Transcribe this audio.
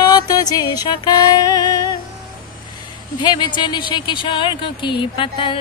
কত যে সকাল, ভেবে চলি সে কি স্বর্গ কি পাতাল।